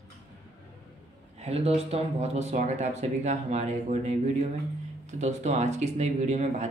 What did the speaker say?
Hello दोस्तों, बहुत बहुत स्वागत है आप सभी का हमारे एक और नई वीडियो में। तो दोस्तों आज की इस नई वीडियो में बात